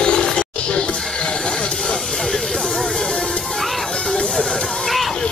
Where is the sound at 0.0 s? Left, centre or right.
Left.